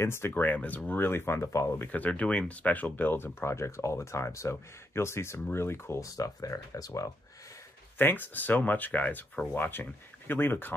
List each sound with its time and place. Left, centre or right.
0.0 s speech: left
0.4 s speech: left
1.9 s speech: left
3.3 s speech: left
6.1 s speech: left
8.0 s speech: left
9.6 s speech: left